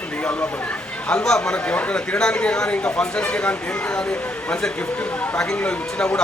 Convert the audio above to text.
ఈ హల్వాతో. హల్వా మనకి ఎవరికైనా తినడానికే కానీ, ఇంకా ఫంక్షన్స్కే కానీ, దేనికి కానీ మంచిగా గిఫ్ట్ ప్యాకింగ్లో ఇచ్చినా కూడా.